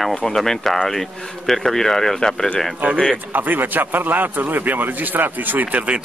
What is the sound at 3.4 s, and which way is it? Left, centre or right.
A man's voice, right.